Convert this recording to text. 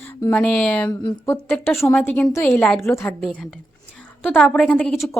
মানে প্রত্যেকটা সময়তে কিন্তু এই লাইটগুলো থাকবে এখানটায়। তো তারপরে এখান থেকে কিছু।